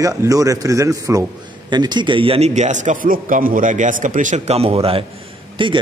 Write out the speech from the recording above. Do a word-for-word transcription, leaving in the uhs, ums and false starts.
लो refrigerant flow, यानी ठीक है, यानी गैस का फ्लो कम हो रहा है, गैस का प्रेशर कम हो रहा है, ठीक है।